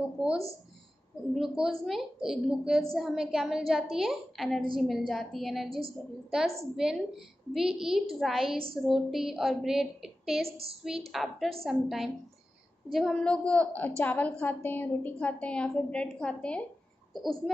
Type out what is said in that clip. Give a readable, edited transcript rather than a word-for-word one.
Glucose में, तो glucose से हमें क्या मिल जाती है? एनर्जी मिल जाती है, energy. Thus when we eat rice, roti or bread, it taste sweet after some time. जब हम लोग चावल खाते हैं, रोटी खाते हैं या फिर ब्रेड खाते हैं, तो उसमें।